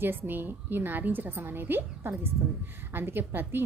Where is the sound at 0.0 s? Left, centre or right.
Right.